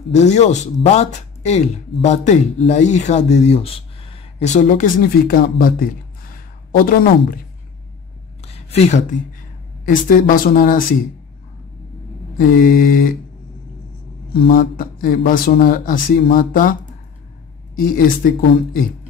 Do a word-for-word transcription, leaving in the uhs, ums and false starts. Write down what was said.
De Dios, Bat El, Batel, la hija de Dios. Eso es lo que significa Batel. Otro nombre. Fíjate, este va a sonar así. Eh, mata, eh, va a sonar así, mata, y este con E.